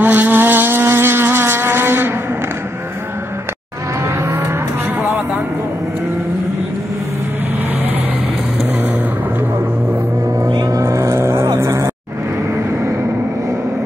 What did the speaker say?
Scivolava tanto.